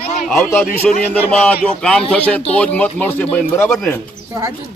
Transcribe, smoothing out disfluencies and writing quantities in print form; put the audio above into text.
આવતા દિવસોની અંદરમાં જો કામ થશે તો જ મત મળશે બેન, બરાબર ને?